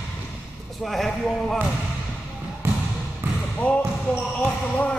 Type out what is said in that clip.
That's why I have you on the line. The ball is going off the line.